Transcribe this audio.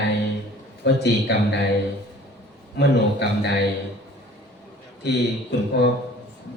วจีกรรมใด มโนกรรมใด ที่คุณพ่อ